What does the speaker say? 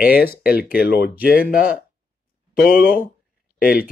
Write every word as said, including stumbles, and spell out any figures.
Es el que lo llena todo, el